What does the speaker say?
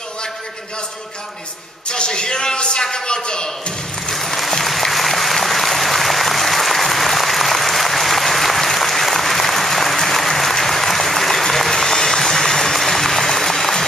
Electric Industrial Companies, Toshihiro Sakamoto.